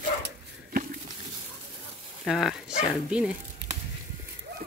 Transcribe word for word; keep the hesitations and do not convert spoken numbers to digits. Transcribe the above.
Ah, și albine.